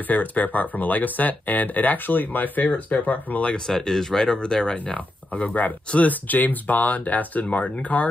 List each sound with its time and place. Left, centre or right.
0.1 s speech: left
3.5 s speech: centre
5.3 s speech: left